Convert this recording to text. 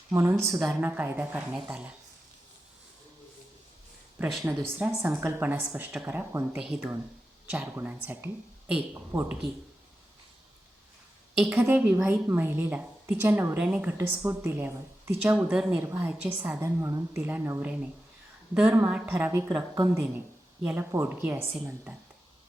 म्हणून सुधारणा कायदा करण्यात आला. प्रश्न दुसरा, संकल्पना स्पष्ट करा, कोणत्याही दोन, 4 गुणांसाठी. 1. पोटगी. एखाद्या विवाहित महिलेला तिच्या नवऱ्याने घटस्फोट दिल्यावर तिच्या उदरनिर्वाहाचे साधन म्हणून तिला नवऱ्याने दरमहा ठराविक रक्कम देणे याला पोटगी असे म्हणतात.